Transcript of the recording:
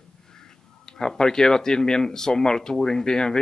Jag har parkerat in min sommartouring BMW.